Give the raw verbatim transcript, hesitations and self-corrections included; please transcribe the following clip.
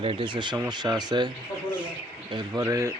আর্থ্রাইটিসের সমস্যা আছে। এরপরে।